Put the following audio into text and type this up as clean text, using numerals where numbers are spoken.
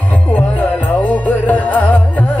Walau beranak.